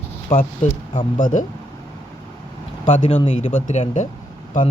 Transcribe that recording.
10 50, 11 22.